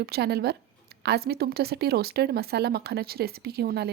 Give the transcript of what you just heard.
चॅनलवर. आज मी तुमच्यासाठी रोस्टेड मसाला मखानाची रेसिपी घेऊन आले.